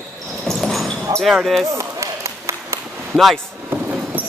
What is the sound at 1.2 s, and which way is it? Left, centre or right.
Speech, centre.